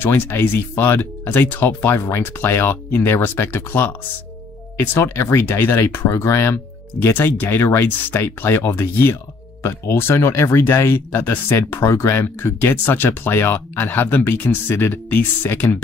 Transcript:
Joins Azzi Fudd as a top 5 ranked player in their respective class. It's not every day that a program gets a Gatorade State Player of the Year, but also not every day that the said program could get such a player and have them be considered the second